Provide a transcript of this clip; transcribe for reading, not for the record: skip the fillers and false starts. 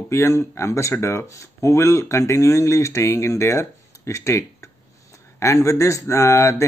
European ambassador who will continually staying in their state. And with this, they